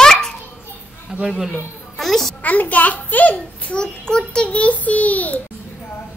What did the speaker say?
আবার বলো। আমি গাছে শুট করতে গেছি।